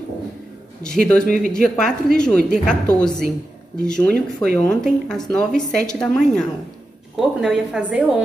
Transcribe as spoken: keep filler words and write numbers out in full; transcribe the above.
De dois mil e vinte, dia quatro de junho, dia quatorze de junho, que foi ontem, às nove e sete da manhã, ó. Coco, né, eu ia fazer ontem.